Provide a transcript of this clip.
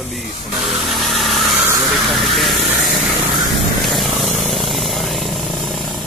Lee from the Here they come again, man. Behind.